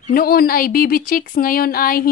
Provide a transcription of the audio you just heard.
Noon ay baby chicks, ngayon ay